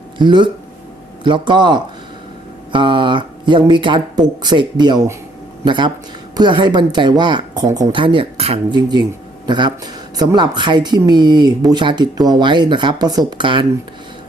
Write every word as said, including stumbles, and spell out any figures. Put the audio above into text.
ลึก แล้วก็ ยังมีการปลุกเสกเดี่ยวนะครับ เพื่อให้มั่นใจว่าของของท่านเนี่ยขลังจริงๆนะครับสำหรับใครที่มีบูชาติดตัวไว้นะครับ ประสบการณ์